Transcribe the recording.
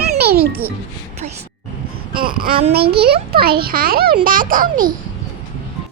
എനിക്ക്. അന്നെങ്കിലും പരിഹാരം ഉണ്ടാക്കാം നീ.